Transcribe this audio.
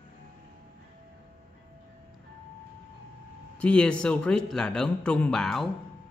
Chúa Giêsu Christ là đấng trung bảo.